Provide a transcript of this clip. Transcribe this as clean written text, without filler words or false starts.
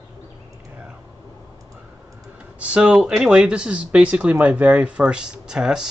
Yeah. So anyway, this is basically my very first test.